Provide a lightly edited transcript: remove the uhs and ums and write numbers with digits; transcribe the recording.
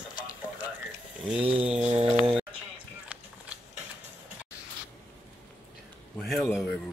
And well, hello everybody.